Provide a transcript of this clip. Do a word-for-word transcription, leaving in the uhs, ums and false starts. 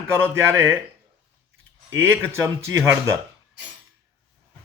કરો ત્યારે એક ચમચી હળદર.